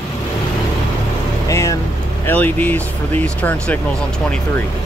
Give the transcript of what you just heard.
And LEDs for these turn signals on 23.